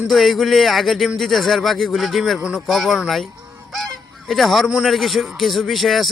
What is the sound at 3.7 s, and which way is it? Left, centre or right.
Goose, centre.